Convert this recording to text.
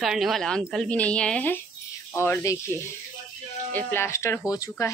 करने वाला अंकल भी नहीं आए हैं। और देखिए ये प्लास्टर हो चुका है।